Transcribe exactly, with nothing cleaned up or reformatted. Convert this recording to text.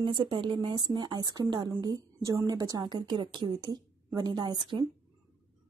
से पहले मैं इसमें आइसक्रीम डालूंगी जो हमने बचा करके रखी हुई थी, vanilla ice cream.